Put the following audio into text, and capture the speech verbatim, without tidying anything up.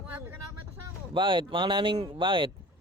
Bakit? Mga naning, bakit?